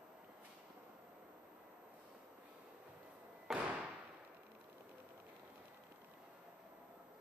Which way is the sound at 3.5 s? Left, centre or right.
Centre.